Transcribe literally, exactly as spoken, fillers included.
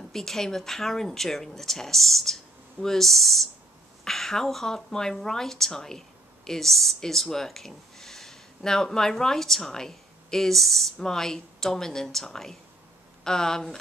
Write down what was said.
Became apparent during the test was how hard my right eye is, is working. Now, my right eye is my dominant eye, um,